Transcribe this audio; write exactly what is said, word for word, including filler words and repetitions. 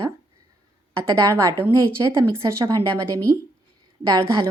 आता डाळ वाटून घ्यायची आहे, तर मिक्सरच्या भांड्यामध्ये मी डाळ घालून.